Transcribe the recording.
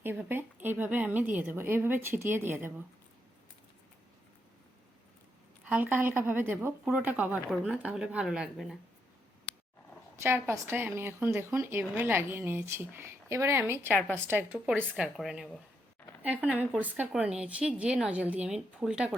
এইভাবে আমি দিয়ে দেবো, এইভাবে ছিটিয়ে দিয়ে দেবো। হালকা হালকাভাবে দেবো, পুরোটা কভার করবো না, তাহলে ভালো লাগবে না। চার পাঁচটায় আমি এখন দেখুন এইভাবে লাগিয়ে নিয়েছি। এবারে আমি চার পাঁচটা একটু পরিষ্কার করে নেব। এখন আমি পরিষ্কার করে নিয়েছি। যে নজল দিয়ে আমি ফুলটা।